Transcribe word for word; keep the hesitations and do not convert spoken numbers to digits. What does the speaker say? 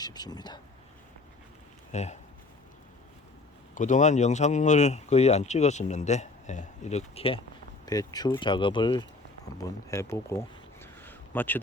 싶습니다. 예. 그동안 영상을 거의 안 찍었었는데, 예, 이렇게 배추 작업을 한번 해보고 마치도록.